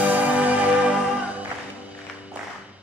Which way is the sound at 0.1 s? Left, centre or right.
Right.